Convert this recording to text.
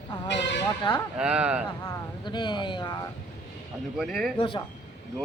వాటా? అందుకని. అందుకని. దోశ.